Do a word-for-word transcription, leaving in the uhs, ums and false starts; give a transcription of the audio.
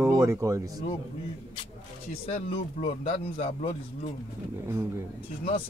What they call this? Low. She said low blood. That means her blood is low. Mm, She's not.